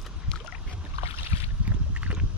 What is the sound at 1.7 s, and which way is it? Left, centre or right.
Horse, right.